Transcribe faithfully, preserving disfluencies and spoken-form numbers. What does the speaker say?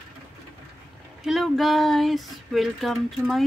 Hello guys! Welcome to my